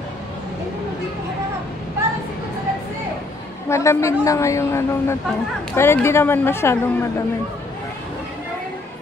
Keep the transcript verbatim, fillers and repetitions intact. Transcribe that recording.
Malamig na ngayong araw na to. Pero hindi naman masyadong malamig.